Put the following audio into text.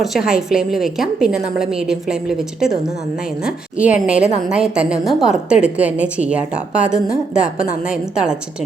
കുറച്ച് ഹൈ ഫ്ലെയിമിൽ വെക്കാം. പിന്നെ നമ്മൾ മീഡിയം ഫ്ലെയിമിൽ വെച്ചിട്ട് ഇതൊന്ന് നന്നായി ഒന്ന് ഈ എണ്ണയിൽ നന്നായി തന്നെ ഒന്ന് വറുത്തെടുക്കുക തന്നെ ചെയ്യാം കേട്ടോ. അപ്പോൾ അതൊന്ന് ഇതാ അപ്പോൾ നന്നായി ഒന്ന് തിളച്ചിട്ടുണ്ട്.